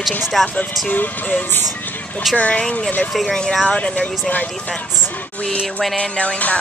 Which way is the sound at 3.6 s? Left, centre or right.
Left.